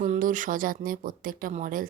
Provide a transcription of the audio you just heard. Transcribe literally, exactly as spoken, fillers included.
সুন্দর সযত্নে প্রত্যেকটা মডেল।